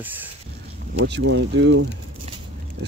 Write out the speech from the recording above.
What you want to do is